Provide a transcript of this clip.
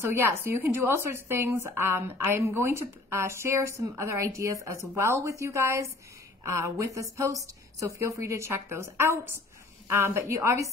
So you can do all sorts of things. I'm going to share some other ideas as well with you guys with this post. So feel free to check those out. But you obviously